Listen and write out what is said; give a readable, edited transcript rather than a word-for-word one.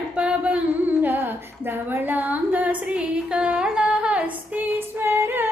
సర్పభంగ ధవళాంగ Srikalahasteeswara.